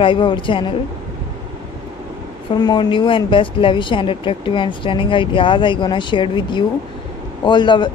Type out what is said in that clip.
Subscribe our channel for more new and best lavish and attractive and stunning ideas I gonna share with you. All the